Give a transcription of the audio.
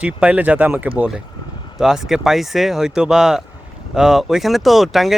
Trip পাইলে যাতে আমাকে বলে। তো আজকে পাইছে হয়তো বা ওইখানে তো।